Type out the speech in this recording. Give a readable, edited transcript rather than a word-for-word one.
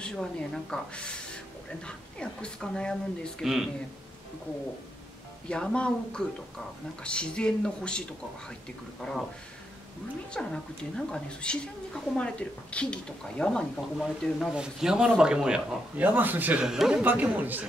私はね、なんかこれ何で訳すか悩むんですけどね、こう山奥とかなんか自然の星とかが入ってくるから、海じゃなくてなんかね、自然に囲まれてる、木々とか山に囲まれてるナダルさん。山の化け物やな。山の人じゃ何化け物にして。